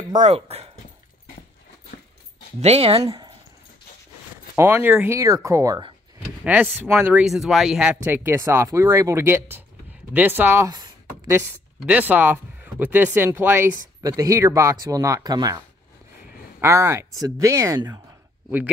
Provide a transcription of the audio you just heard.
Broke. Then, on your heater core, that's one of the reasons why you have to take this off. We were able to get this off, this off with this in place, but the heater box will not come out. All right, so then we've